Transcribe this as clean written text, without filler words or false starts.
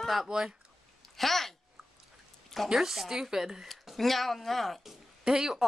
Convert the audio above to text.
Fat boy. Hey! You're stupid. No, I'm not. Yeah, you